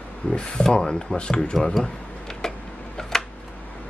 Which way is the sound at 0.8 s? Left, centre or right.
Centre.